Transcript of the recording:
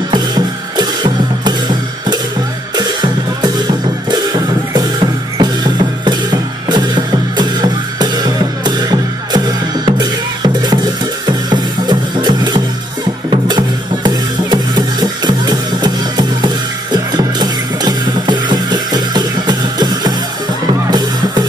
(no speech)